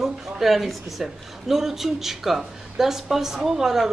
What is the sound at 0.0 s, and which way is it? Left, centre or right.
A woman's voice, centre.